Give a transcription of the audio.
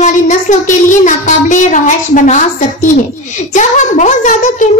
वाली नस्लों के लिए नाकाबिले रहाइश बना सकती है। जब हम बहुत ज्यादा।